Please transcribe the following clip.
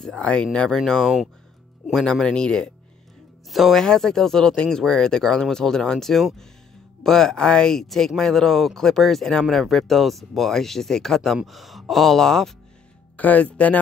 I never know when I'm going to need it. So it has like those little things where the garland was holding on to. But I take my little clippers and I'm going to rip those, well, I should say cut them all off. Because then